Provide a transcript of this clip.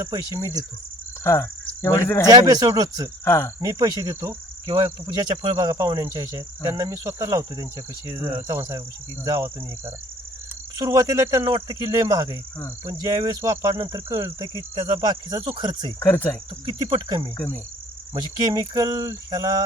पैसे मी देतो. एवढी म्हणजे ज्या बेसळ डोसचं मी पैसे देतो किंवा ज्याच्या फळबागा पाहुण्यांच्या ह्याच्या आहेत, त्यांना मी स्वतः लावतो त्यांच्यापाशी, चव्हाण साहेबापाशी की जावा तुम्ही हे करा. सुरुवातीला त्यांना वाटतं की लय महाग आहे, पण ज्यावेळेस वापरनंतर कळतं की त्याचा बाकीचा जो खर्च आहे खर्च आहे तो किती पट कमी आहे. कमी. म्हणजे केमिकल ह्याला.